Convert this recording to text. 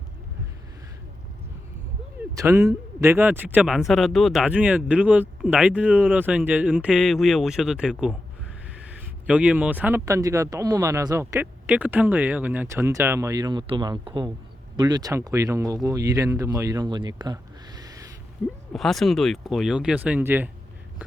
내가 직접 안 살아도 나중에 늙어 나이 들어서 이제 은퇴 후에 오셔도 되고, 여기 뭐 산업단지가 너무 많아서 깨끗한 거예요. 그냥 전자 뭐 이런 것도 많고 물류창고 이런 거고 이랜드 뭐 이런 거니까 화승도 있고, 여기에서 이제.